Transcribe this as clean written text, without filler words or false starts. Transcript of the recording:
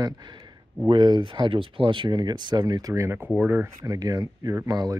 With HydrosPlus, you're going to get 73 and a quarter. And again, your mileage